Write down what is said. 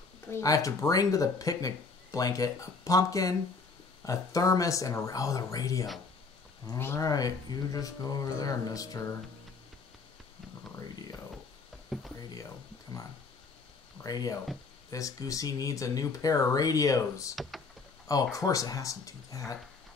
I have to bring to the picnic blanket a pumpkin, a thermos, and a... Oh, the radio. All right, you just go over there, Mr. Radio. Radio. Come on. Radio. This goosey needs a new pair of radios. Oh, of course it has to do that.